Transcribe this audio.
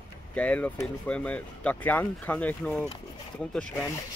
Geil auf jeden Fall mal. Der Klang kann ich noch drunter schreiben.